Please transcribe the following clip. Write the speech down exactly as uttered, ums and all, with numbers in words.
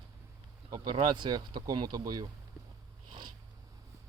Операціях в такому-то бою.